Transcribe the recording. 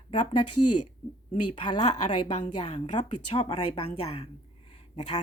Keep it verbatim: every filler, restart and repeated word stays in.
รับหน้าที่มีภาระอะไรบางอย่าง รับผิดชอบอะไรบางอย่าง นะคะ